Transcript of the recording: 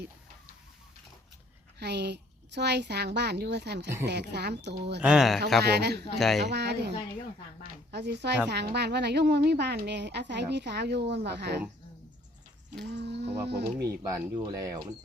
ให้ซอยสร้างบ้านอยู่ว่าซั่นคันแตกสามตัว เขา ครับผม ว่านะ ใช่ เขาว่าเด้ เขาสิซอยสร้างบ้านว่าน่ะยงว่ามีบ้านเนี่ยอาศัยพี่สาวอยู่แม่นบ่ค่ะ ครับผม เพราะว่าผมบ่มีบ้านอยู่แล้วมัน